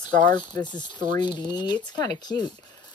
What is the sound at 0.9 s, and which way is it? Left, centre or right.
Speech, right.